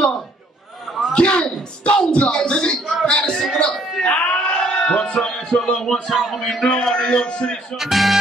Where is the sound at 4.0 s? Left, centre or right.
Left.